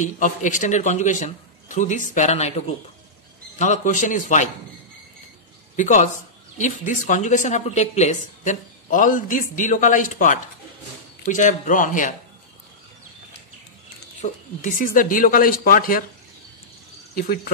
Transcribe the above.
Of extended conjugation through this paranitro group. Now the question is why? Because if this conjugation have to take place, then all this delocalized part which I have drawn here, so this is the delocalized part here. If we